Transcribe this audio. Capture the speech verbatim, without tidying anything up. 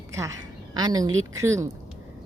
ค่ะอ่าหนึ่งลิตรครึ่ง